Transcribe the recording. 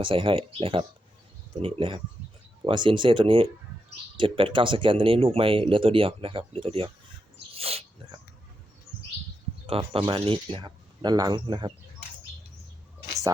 ใส่ให้นะครับ ตัวนี้นะครับ ว่าเซนเซ่ตัวนี้ 789 สแกนตัวนี้ลูกไม้เหลือตัวเดียวนะครับเหลือตัวเดียว นะครับ ก็ประมาณนี้นะครับ ด้านหลังนะครับ